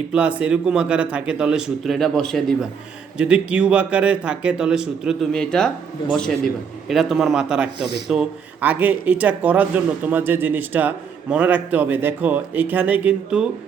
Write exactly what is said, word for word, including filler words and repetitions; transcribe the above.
Plus এরকম আকারে থাকে, তাহলে সূত্র এটা বসিয়ে দিবা। যদি কিউব আকারে থাকে, তাহলে সূত্র তুমি এটা বসিয়ে দিবা। এটা তোমার মাথা রাখতে হবে। তো আগে এটা করার জন্য তোমার যে জিনিসটা মনে রাখতে হবে, দেখো, এখানে কিন্তু।